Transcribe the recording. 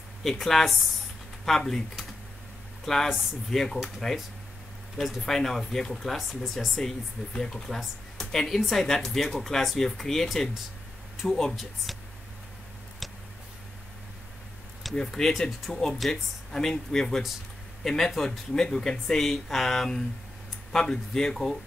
A class, public class vehicle, right? Let's define our vehicle class. Let's just say it's the vehicle class. And inside that vehicle class, we have created two objects. We have created two objects. I mean, we have got a method. Maybe we can say public vehicle.